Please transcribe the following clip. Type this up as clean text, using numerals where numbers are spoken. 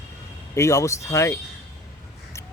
এই অবস্থায়।